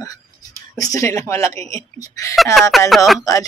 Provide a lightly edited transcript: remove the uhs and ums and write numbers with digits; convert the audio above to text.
Gusto nila malaking itlog. Nakakaloka.